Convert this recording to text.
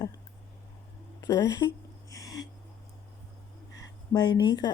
สวย ใบนี้ก็